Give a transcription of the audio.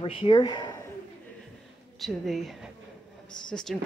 Over here to the assistant.